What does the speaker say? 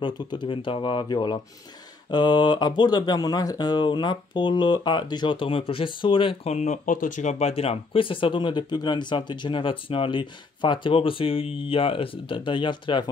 Tutto diventava viola. A bordo abbiamo un Apple A18 come processore con 8 GB di RAM. Questo è stato uno dei più grandi salti generazionali fatti proprio dagli altri iPhone.